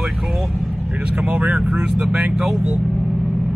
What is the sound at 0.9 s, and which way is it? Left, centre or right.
Speech, right.